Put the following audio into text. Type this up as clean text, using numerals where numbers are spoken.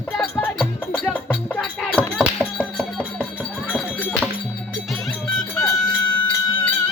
பாடி.